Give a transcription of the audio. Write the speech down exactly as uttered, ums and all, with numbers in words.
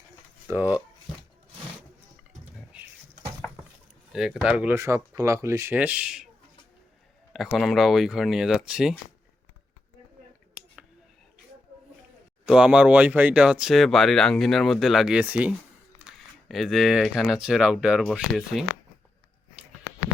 তো তারগুলো সব খোলাখুলি শেষ, এখন আমরা ওই ঘর নিয়ে যাচ্ছি। তো আমার ওয়াইফাইটা হচ্ছে বাড়ির আঙ্গিনার মধ্যে লাগিয়েছি। এই যে এখানে হচ্ছে রাউটার বসিয়েছি।